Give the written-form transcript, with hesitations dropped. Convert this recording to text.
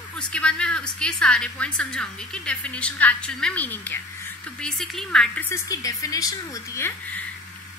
उसके बाद मैं उसके सारे पॉइंट समझाऊंगी कि डेफिनेशन का एक्चुअल में मीनिंग क्या है। तो बेसिकली मैट्रिसेस की डेफिनेशन होती है।